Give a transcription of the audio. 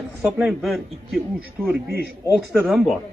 Hisoblang, 1, 2, 3, 4, 5, 6 tadan bor.